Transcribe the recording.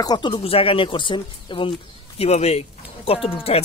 কতটুকু জায়গা নিয়ে করছেন এবং কিভাবে কতটুকু টাকা?